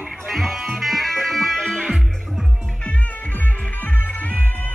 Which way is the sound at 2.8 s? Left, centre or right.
Left.